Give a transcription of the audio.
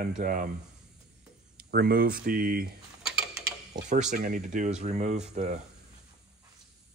And remove the, well, first thing I need to do is remove the